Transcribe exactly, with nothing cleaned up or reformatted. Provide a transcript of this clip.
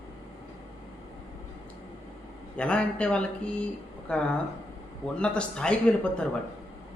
ఎలా అంటే వాళ్ళకి ఒక ఉన్నత స్థాయికి వెళ్ళిపోతారు వాళ్ళు.